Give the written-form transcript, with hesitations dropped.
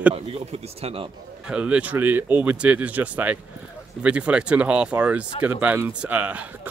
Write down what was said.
Right, we got to put this tent up. Literally, all we did is just like waiting for like 2.5 hours, get a band.